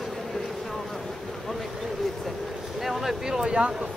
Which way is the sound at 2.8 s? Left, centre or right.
Centre.